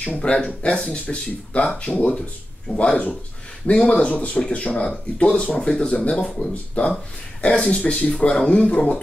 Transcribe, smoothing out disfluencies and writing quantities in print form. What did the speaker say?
Um prédio, essa em específico, tá? Tinham outras, tinham várias outras. Nenhuma das outras foi questionada e todas foram feitas da mesma coisa, tá? Essa em específico era um promotor.